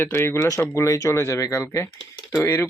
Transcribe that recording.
তো এইগুলো সবগুলোই চলে যাবে কালকে। তো এরকম।